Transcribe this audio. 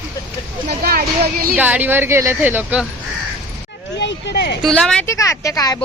गाडीवर गेली. गाडीवर गेलेत हे लोक. इकडे. तुला माहिती का आत्या काय?